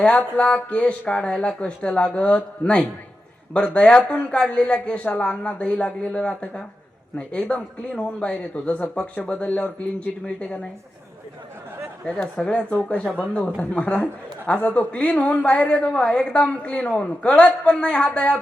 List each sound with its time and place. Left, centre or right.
0.3 s speech: left
12.0 s speech: centre
12.8 s speech: left